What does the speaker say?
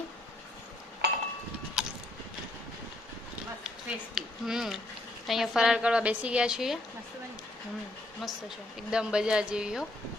મસ્ત ટેસ્ટી. અહીંયા ફરાળ કરવા બેસી ગયા છીએ. મસ્ત બની. મસ્ત છે, એકદમ બજાર જેવી હો.